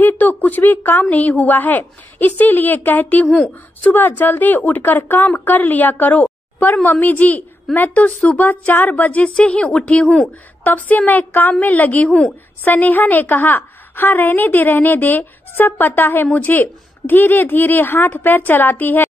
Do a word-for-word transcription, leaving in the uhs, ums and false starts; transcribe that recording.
तो कुछ भी काम नहीं हुआ है, इसीलिए कहती हूँ सुबह जल्दी उठकर काम कर लिया करो। पर मम्मी जी, मैं तो सुबह चार बजे से ही उठी हूँ, तब से मैं काम में लगी हूँ, स्नेहा ने कहा। हाँ रहने दे रहने दे, सब पता है मुझे। धीरे धीरे हाथ पैर चलाती है।